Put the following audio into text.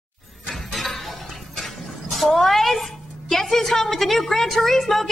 Boys, guess who's home with the new Gran Turismo?